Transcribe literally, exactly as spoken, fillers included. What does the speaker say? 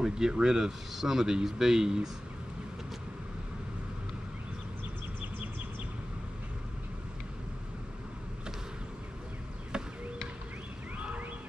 To get rid of some of these bees.